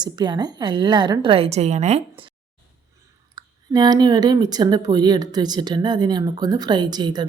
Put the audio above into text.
റെസിപ്പിയാണ്, എല്ലാവരും ട്രൈ ചെയ്യണേ. ഞാനിവിടെ മിച്ചറിന്റെ പൊരി എടുത്ത് വെച്ചിട്ടുണ്ട്. അതിനെ നമുക്കൊന്ന് ഫ്രൈ ചെയ്തെടുക്കാം.